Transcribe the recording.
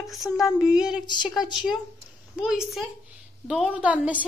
Kısımdan büyüyerek çiçek açıyor. Bu ise doğrudan mesela.